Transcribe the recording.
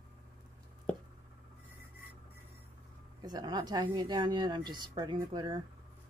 Like I said, I'm not tacking it down yet. I'm just spreading the glitter.